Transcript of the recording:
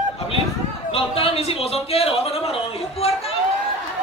Alsjeblieft. No, tami si boso kere, wak na parong. Porta.